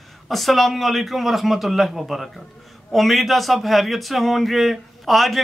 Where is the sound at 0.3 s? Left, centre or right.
Centre.